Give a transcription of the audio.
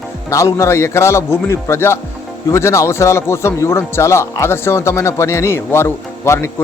4.5 ఎకరాల భూమిని ప్రజా యువజన అవసరాల కోసం ఇవ్వడం చాలా ఆదర్శవంతమైన పని అని వారిని.